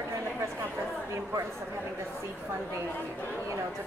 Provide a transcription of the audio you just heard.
During the press conference, the importance of having the seed funding, to